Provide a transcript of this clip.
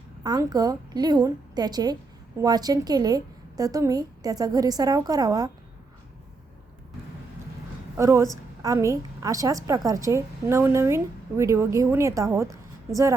अंक लिहून त्याचे वाचन केले. तर तुम्ही त्याचा घरी सराव करावा. रोज आम्ही अशाच प्रकारचे नवनवीन व्हिडिओ घेऊन येत आहोत. जर.